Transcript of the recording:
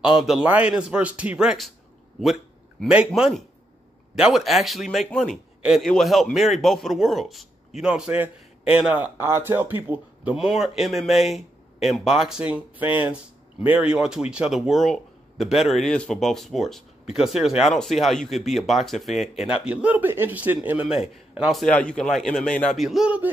The Lioness versus T-Rex would make money. That would actually make money. And it will help marry both of the worlds. You know what I'm saying? And I tell people, the more MMA and boxing fans marry onto each other world, the better it is for both sports. Because seriously, I don't see how you could be a boxing fan and not be a little bit interested in MMA. And I don't see how you can like MMA and not be a little bit